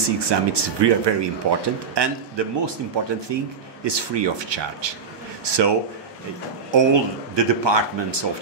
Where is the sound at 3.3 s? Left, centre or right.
Right.